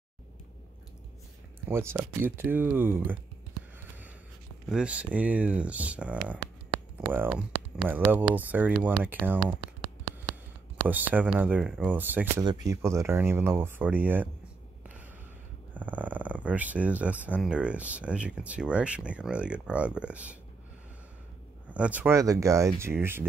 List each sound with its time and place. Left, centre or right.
1.7 s speech: centre
4.6 s speech: centre
9.8 s a sound: centre
10.9 s speech: centre
15.7 s speech: centre
21.6 s speech: centre